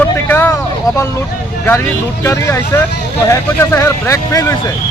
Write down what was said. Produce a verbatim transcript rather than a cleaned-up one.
থেকে ওভারলোড গাড়ি, লোড গাড়ি আইছে। তো হ্যাঁ কইতেছে হ্যাঁ ব্রেক ফেল হয়েছে।